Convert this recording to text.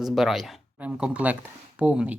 Збираю. Ремкомплект повний.